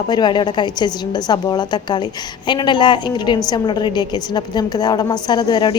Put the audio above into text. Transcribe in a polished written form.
പരിപാടി അവിടെ കഴിച്ച് വെച്ചിട്ടുണ്ട്. സബോള, തക്കാളി, അതിനുള്ള എല്ലാ ഇൻഗ്രീഡിയൻസും നമ്മളവിടെ റെഡിയാക്കി വെച്ചിട്ടുണ്ട്. അപ്പോൾ നമുക്കത് അവിടെ മസാല ഇതുവരെ അവിടെ.